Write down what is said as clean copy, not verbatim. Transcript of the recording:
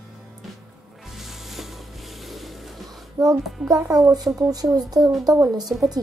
Но гора, в общем, получилась довольно симпатичная.